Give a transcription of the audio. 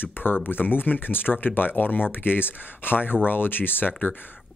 Superb, with a movement constructed by Audemars Piguet's high horology sector.